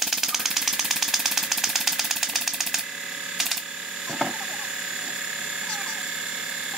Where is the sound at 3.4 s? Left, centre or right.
Centre.